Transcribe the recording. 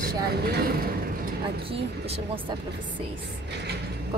Ali, aqui, deixa eu mostrar pra vocês.